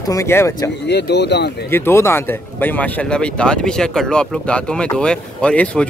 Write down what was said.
तुम्हें क्या है बच्चा? ये दो दांत है। ये दो दांत है भाई माशाल्लाह भाई। दांत भी चेक कर लो आप लोग, दांतों में दो है। और इस।